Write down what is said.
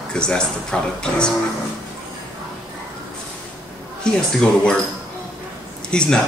Because that's the product placement. He has to go to work. He's not